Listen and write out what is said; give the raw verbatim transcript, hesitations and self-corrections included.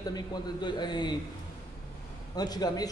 Também quando em, antigamente.